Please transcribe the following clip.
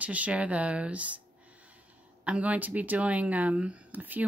To share those. I'm going to be doing a few